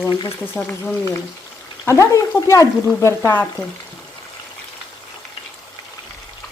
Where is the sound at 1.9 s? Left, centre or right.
Left.